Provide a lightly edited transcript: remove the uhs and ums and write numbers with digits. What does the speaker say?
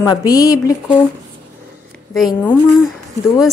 Bíblico. Vem uma, duas.